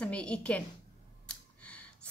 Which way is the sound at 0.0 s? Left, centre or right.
Centre.